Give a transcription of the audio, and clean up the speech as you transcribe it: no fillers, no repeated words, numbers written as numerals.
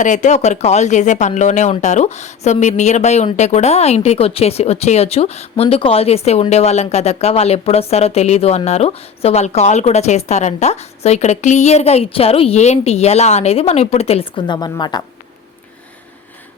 అయితే ఒకరు కాల్ చేసే పనిలోనే ఉంటారు. సో మీరు నియర్ బై ఉంటే కూడా ఇంటికి వచ్చేయచ్చు. ముందు కాల్ చేస్తే ఉండేవాళ్ళం కదక్క, వాళ్ళు ఎప్పుడు వస్తారో తెలీదు అన్నారు. సో వాళ్ళు కాల్ కూడా చేస్తారంట. సో ఇక్కడ క్లియర్గా ఇచ్చారు, ఏంటి ఎలా అనేది మనం ఇప్పుడు తెలుసుకుందాం అన్నమాట.